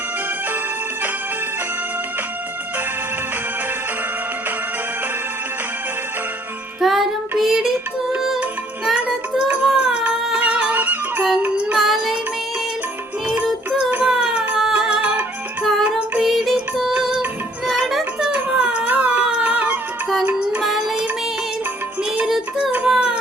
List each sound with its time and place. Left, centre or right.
6.8 s child singing: centre
9.7 s a sound: centre
10.1 s music: centre
11.8 s music: centre
13.7 s music: centre
16.2 s music: centre
18.3 s a sound: right
18.9 s dog: right
22.9 s a sound: centre